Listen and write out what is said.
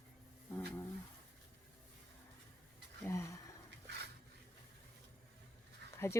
야, 가지.